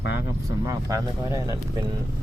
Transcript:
ป้าครับส่วนมากป้าไม่ค่อยได้นั่นเป็น